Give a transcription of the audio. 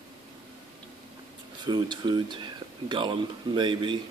Food, golem, maybe.